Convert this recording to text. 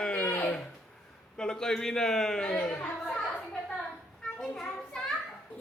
Kolokoy winner.